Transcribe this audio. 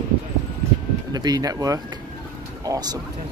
And the Bee Network. Awesome.